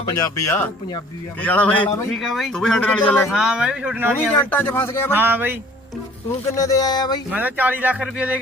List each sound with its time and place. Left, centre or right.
0.4 s speech: centre
4.4 s speech: centre
5.1 s speech: centre
6.5 s speech: centre
7.3 s speech: centre